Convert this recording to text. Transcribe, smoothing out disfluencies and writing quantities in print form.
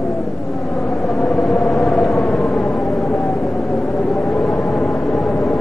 (no speech)